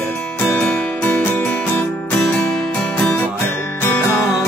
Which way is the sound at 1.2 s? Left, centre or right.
Left.